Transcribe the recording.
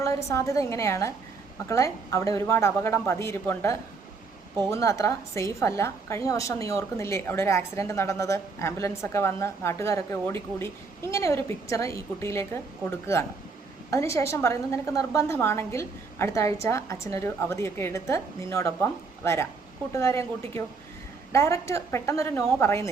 ഒരു സാധ്യത ഇങ്ങനെയാണ്: മക്കളെ, അവിടെ ഒരുപാട് അപകടം പതിയിരിപ്പുണ്ട്, പോകുന്ന അത്ര സേഫ് അല്ല. കഴിഞ്ഞ വർഷം നീ ഓർക്കുന്നില്ലേ അവിടെ ഒരു ആക്സിഡൻറ്റ് നടന്നത്, ആംബുലൻസൊക്കെ വന്ന് നാട്ടുകാരൊക്കെ ഓടിക്കൂടി. ഇങ്ങനെ ഒരു പിക്ചർ ഈ കുട്ടിയിലേക്ക് കൊടുക്കുകയാണ്. അതിനുശേഷം പറയുന്നു, നിനക്ക് നിർബന്ധമാണെങ്കിൽ അടുത്ത ആഴ്ച അച്ഛനൊരു അവധിയൊക്കെ എടുത്ത് നിന്നോടൊപ്പം വരാം, കൂട്ടുകാരെയും കൂട്ടിക്കോ. ഡയറക്റ്റ് പെട്ടെന്നൊരു നോ പറയുന്നില്ല.